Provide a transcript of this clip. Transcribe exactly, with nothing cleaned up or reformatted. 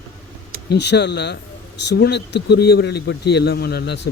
இன்ஷா அல்லாஹ் சுவனத்துக்குரியவர்களை பற்றி எல்லாம் வல்ல அல்லாஹ்.